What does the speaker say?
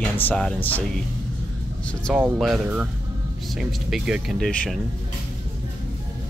Inside and see. So it's all leather. Seems to be good condition.